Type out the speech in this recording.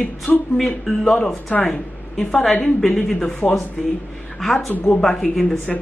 It took me a lot of time. In fact, I didn't believe it the first day. I had to go back again the second.